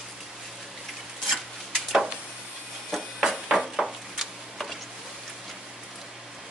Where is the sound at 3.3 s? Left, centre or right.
Centre.